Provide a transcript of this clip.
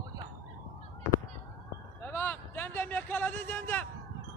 Devam. Zemzem yakaladı Zemzem.